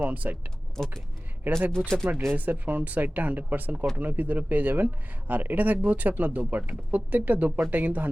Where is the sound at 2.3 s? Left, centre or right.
Right.